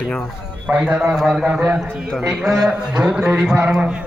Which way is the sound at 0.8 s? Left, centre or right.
Centre.